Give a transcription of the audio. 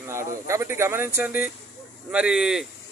ఉన్నాడు. కాబట్టి గమనించండి, మరి.